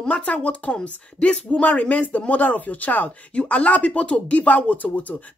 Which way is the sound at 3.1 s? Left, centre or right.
Left.